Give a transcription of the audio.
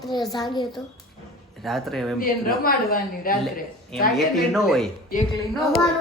જાગે તો. રાત્રે એમ એને રમાડવાની રાત્રે. એમ એકલી ન હોય. એકલી ન હોય.